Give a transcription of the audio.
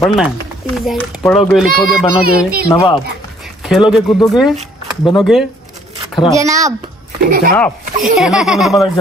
पढ़ना है, पढ़ोगे लिखोगे बनोगे नवाब, खेलोगे कूदोगे बनोगे खराब। जनाब। जनाब। खेलने कूदने।